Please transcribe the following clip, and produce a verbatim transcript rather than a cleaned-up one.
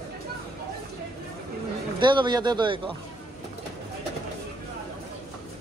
दे दो भैया, दे दो एक।